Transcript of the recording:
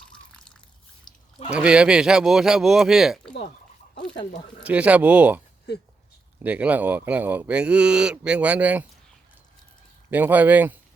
มาพี่มาพี่ชาบูชาบูพี่ บ่ต้องสั่นบ่ ชื่อชาบู เด็กกำลังออกกำลังออกเบงอื้อเบงหวานเบงเบงไฟเบง